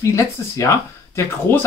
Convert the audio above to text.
Wie letztes Jahr der große